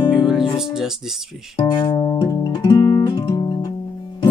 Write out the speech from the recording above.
We will use just these three.